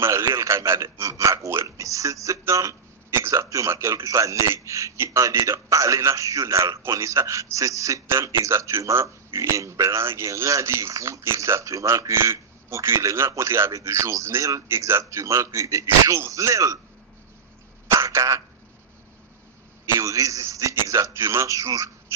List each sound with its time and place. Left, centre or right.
0.0 s a man's voice: right
17.8 s speech: right
20.0 s a man's voice: right